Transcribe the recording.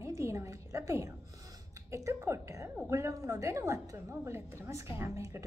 තියෙනවයි කියලා පේනවා. එතකොට ඔයගොල්ලෝ නොදැනුවත්වම ඔයගොල්ලෝ ඇත්තටම ස්කෑම් එකකට.